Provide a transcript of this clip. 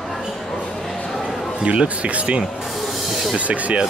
You look 16. You should be 6 yet.